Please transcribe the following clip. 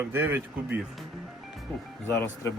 9 кубів. Ух, зараз треба.